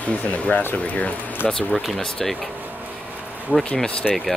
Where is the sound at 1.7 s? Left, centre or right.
Centre.